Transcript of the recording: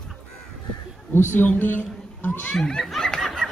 Usiongee, action.